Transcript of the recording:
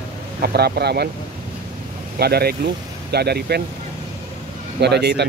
Upper-upper aman, nggak ada reglu, nggak ada repaint, nggak ada jahitan.